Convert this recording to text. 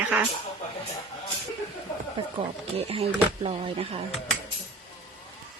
นะคะ ประกอบเกะให้เรียบร้อยนะคะ